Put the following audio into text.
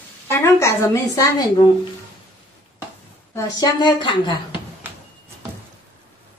盖上盖子焖3分钟，掀开看看。